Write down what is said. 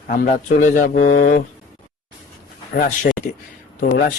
আমরা চলে যাব রাজশাহীতে। তো।